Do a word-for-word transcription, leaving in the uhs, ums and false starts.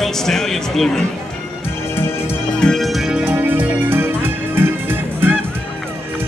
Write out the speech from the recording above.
Stallions Blue Ribbon.